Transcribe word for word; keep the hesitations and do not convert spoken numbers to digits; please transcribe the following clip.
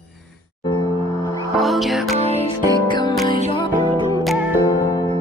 All your eyes, think of my.